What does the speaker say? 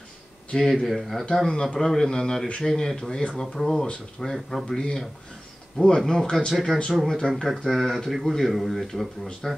теле, а там направлено на решение твоих вопросов, твоих проблем. Вот, но в конце концов мы там как-то отрегулировали этот вопрос, да?